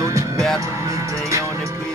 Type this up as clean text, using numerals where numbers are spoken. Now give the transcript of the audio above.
Go to the bathroom is the only place.